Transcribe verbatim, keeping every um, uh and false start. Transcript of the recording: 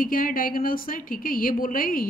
क्या है, डायगोनल्स हैं, ठीक है। ये बोल रहे हैं।